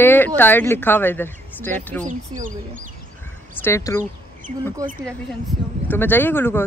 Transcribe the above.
Tired लिखा हुआ है इधर, stay true, stay true. Glucose की डेफिशिएंसी हो गई। तुम्हें चाहिए ग्लूकोज?